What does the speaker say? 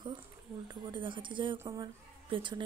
উল্টো করে দেখাচ্ছি। যাই হোক, আমার পেছনে।